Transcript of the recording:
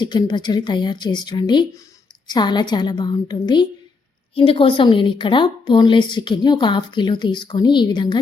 Chicken పచ్చడి తయారు చేసి చూడండి, చాలా చాలా బాగుంటుంది. ఇందుకోసం నేను ఇక్కడ బోన్లెస్ చికెన్ని ఒక హాఫ్ కిలో తీసుకొని ఈ విధంగా